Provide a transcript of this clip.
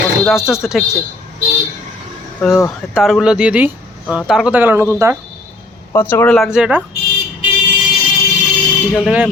অসুবিধা, আস্তে আস্তে ঠেকছে। তো তারগুলো দিয়ে দিই। তার কোথায় গেল? নতুন তার কত করে লাগছে এটা পিছন থেকে?